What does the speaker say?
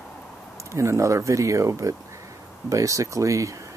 in another video, but basically